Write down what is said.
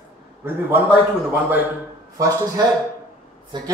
Will be 1 by 2 and 1 by 2. First is head, second.